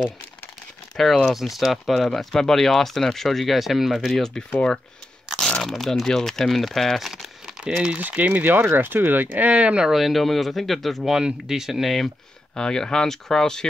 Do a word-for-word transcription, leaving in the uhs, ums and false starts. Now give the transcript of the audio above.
Parallels and stuff. But um, it's my buddy Austin. I've showed you guys him in my videos before. Um, I've done deals with him in the past. And he just gave me the autographs too. He's like, eh, I'm not really into them. He goes, I think that there's one decent name. Uh, I got Hans Crouse here.